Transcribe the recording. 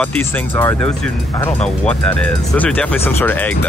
What these things are, those do, I don't know what that is. Those are definitely some sort of egg though.